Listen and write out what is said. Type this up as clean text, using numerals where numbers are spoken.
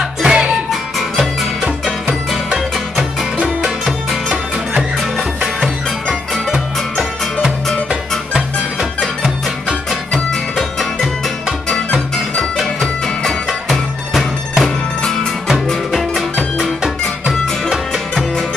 Tree.